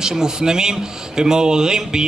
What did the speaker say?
שמופנמים ומעוררים.